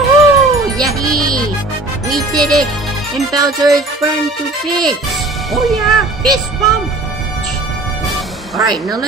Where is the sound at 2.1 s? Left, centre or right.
Centre.